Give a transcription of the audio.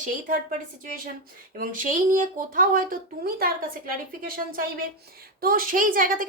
সেই third party situation, এবং সেই নিয়ে কোথাও হয়তো তুমি তার কাছে ক্লারিফিকেশান চাইবে। তো সেই জায়গা থেকে।